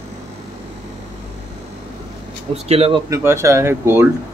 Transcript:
उसके अलावा अपने पास आया है गोल्ड।